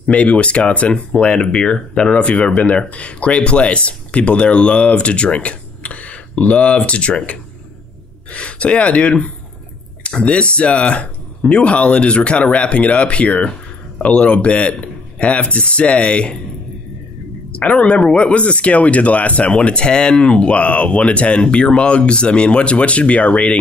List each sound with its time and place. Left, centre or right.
0.0 s speech: left
1.4 s speech: left
5.8 s a sound: left
6.3 s speech: left
8.3 s speech: left
14.0 s speech: left
17.5 s speech: left
19.7 s speech: left
20.4 s speech: left